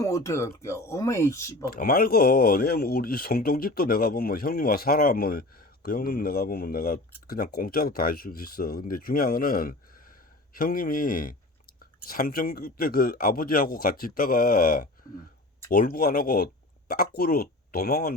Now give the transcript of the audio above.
어떻게 할게? 어머니 씨발. 아, 말고 내 뭐 우리 송종집도 내가 보면 형님와 살아면 그 형님 내가 보면 내가 그냥 공짜로 다 해줄 수 있어. 근데 중요한 거는 형님이 삼청교 때 그 아버지하고 같이 있다가 월북 안 하고 밖으로 도망한.